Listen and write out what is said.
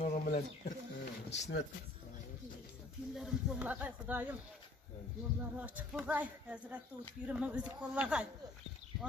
Bilan. Kunlarim qo'llag'ay Xudoyim. Yo'llari ochiq bo'lg'ay. Hazrat Davud pirimni o'zi qo'llag'ay.